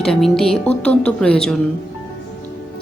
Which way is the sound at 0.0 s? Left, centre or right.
Centre.